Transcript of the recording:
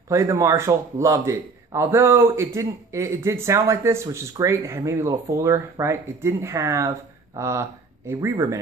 Played the Marshall, loved it. Although it did sound like this, which is great. It had maybe a little fuller, right? It didn't have a reverb in